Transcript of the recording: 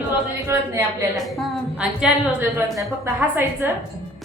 वाजलेली कळत नाही आपल्याला आणि 4 वाजले कळत नाही, फक्त हसायचं.